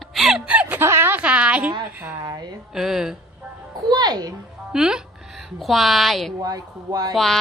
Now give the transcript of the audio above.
ค้าขาย ค้าขาย เออ ควาย หืมควาย ควายควาย คว